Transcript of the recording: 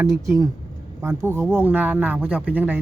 จริงๆ บ้านภูเขาวงนะ น้ำเขาเจ้าเป็นจั่งใด